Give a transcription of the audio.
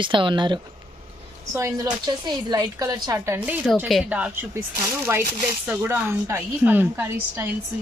ఇస్తా ఉన్నారు. సో ఇందులో వచ్చేసి ఇది light colour chart అండి. ఇది వచ్చేసి డార్క్ చూపిస్తాను. వైట్ బేస్ తో కూడా ఉంటాయి. కలంకారీ స్టైల్స్.